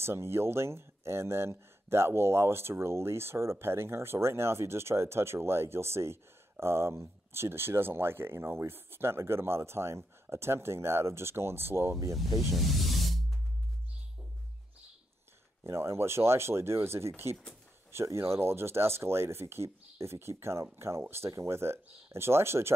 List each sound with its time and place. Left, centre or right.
0.0 s speech: right
12.5 s snake: centre
15.6 s speech: right